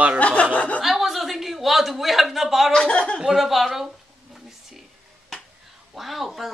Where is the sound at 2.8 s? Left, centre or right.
Left.